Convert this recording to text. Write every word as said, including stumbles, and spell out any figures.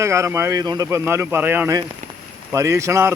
കാരണം മഴ പെയ്തുകൊണ്ട് ഇപ്പോൾ എന്നാലും പറയാണ്, പരീക്ഷണാർത്ഥ.